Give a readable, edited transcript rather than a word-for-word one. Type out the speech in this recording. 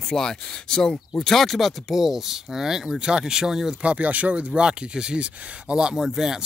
Fly. So we've talked about the bulls, all right? And we were talking, showing you with the puppy. I'll show it with Rocky because he's a lot more advanced.